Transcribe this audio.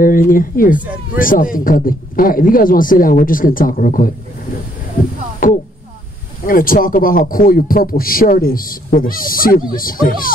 In you. You're soft and cuddly. All right, if you guys want to sit down, we're just going to talk real quick. Cool. I'm going to talk about how cool your purple shirt is with a serious face.